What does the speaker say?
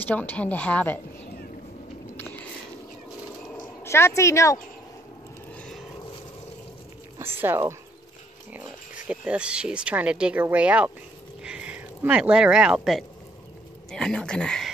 Don't tend to have it. Schatzi, no. So, here, let's get this. She's trying to dig her way out. I might let her out, but I'm not gonna.